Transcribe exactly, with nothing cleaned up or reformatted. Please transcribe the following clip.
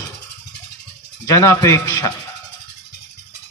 జనాపేక్ష.